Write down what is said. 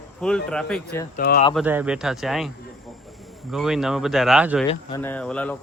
Full traffic છે. તો આ બધા બેઠા છે અહીં ગોવિંદ, અમે બધા રાહ જોઈએ અને ઓલા લોકો.